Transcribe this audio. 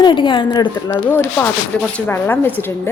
അതിനായിട്ട് ഞാനിന്ന് എടുത്തിട്ടുള്ളത് ഒരു പാത്രത്തിൽ കുറച്ച് വെള്ളം വെച്ചിട്ടുണ്ട്.